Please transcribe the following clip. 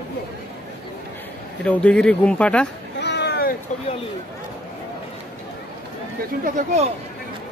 এটা উদয়গিরি গুম্ফাটা। পেছনটা দেখো।